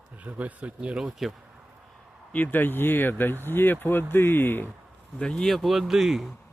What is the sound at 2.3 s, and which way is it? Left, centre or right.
Speech, left.